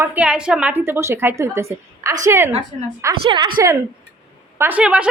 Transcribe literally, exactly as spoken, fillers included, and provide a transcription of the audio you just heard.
আমাকে আয়সা মাটিতে বসে খাইতে হইতেছে। আসেন আসেন আসেন, পাশে বাসা।